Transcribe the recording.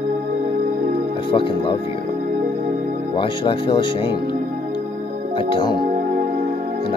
I fucking love you. Why should I feel ashamed? I don't. And